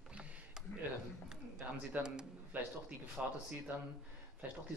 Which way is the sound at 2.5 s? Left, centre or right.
Right.